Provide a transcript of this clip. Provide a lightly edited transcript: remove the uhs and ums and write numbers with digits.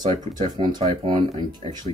So put Teflon tape on and actually